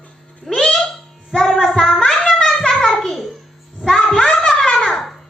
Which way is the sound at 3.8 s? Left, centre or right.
Centre.